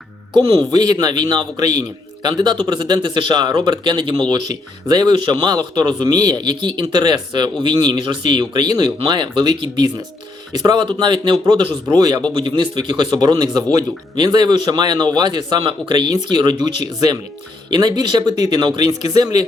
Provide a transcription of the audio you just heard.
Кому вигідна війна в Україні? Кандидат у президенти США Роберт Кеннеді молодший заявив, що мало хто розуміє, який інтерес у війні між Росією і Україною має великий бізнес. І справа тут навіть не у продажу зброї або будівництву якихось оборонних заводів. Він заявив, що має на увазі саме українські родючі землі. І найбільші апетити на українські землі.